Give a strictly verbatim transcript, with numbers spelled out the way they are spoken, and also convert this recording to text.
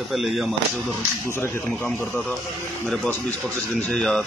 पहले ये हमारे से उधर दूसरे खेत में काम करता था, मेरे पास बीस पच्चीस दिन से ही आया।